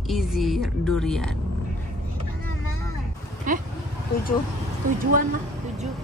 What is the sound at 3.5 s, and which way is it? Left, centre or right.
Speech, right.